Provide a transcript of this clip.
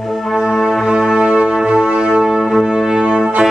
(no speech)